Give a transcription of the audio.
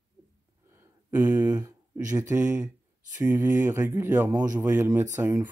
J'étais suivi régulièrement, je voyais le médecin une